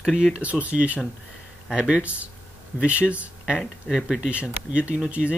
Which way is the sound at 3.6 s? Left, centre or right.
Centre.